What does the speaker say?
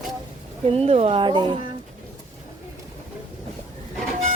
എന്തുവാടേ?